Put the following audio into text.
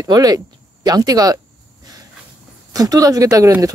원래 양띠가 북돋아 주겠다 그랬는데.